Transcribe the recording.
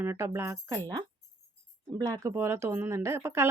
കേട്ടോ, ബ്ലാക്ക് അല്ല, ബ്ലാക്ക് പോലെ തോന്നുന്നുണ്ട്. അപ്പോൾ കളർ.